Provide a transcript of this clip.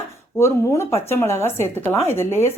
ஒரு 3 பச்சை மிளகாய் சேர்த்துக்கலாம். இதை லேசாக